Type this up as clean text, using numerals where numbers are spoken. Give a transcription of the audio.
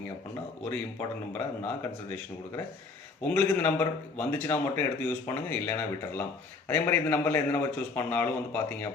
அப்படின்னா ஒரு இம்பார்ட்டன்ட் நம்பராக நான் கன்சிடரேஷன் கொடுக்குறேன். உங்களுக்கு இந்த நம்பர் வந்துச்சுன்னா மட்டும் எடுத்து யூஸ் பண்ணுங்கள், இல்லைன்னா விட்டுறலாம். அதே மாதிரி இந்த நம்பரில் எந்த நம்பர் சூஸ் பண்ணாலும் வந்து பார்த்தீங்க.